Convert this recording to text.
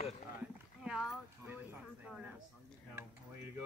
Here, I'll delete some photos. Now, I want you to go.